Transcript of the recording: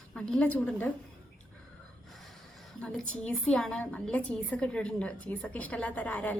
നല്ല ചൂടുണ്ട്, നല്ല ചീസിയാണ്, നല്ല ചീസൊക്കെ ഇട്ടിട്ടുണ്ട്. ചീസൊക്കെ ഇഷ്ടമല്ലാത്തവരാരല്ലേ?